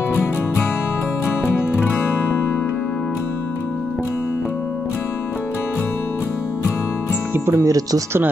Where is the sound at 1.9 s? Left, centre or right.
Left.